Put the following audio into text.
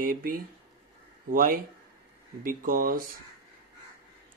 AB. Why? Because